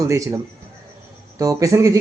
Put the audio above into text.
দিয়েছিলাম। তো পেশেন্টকে।